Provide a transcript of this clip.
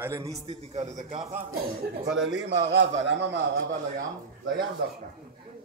ההלניסטית נקרא לזה ככה, מתפללים מערבה. למה מערבה לים? לים דווקא.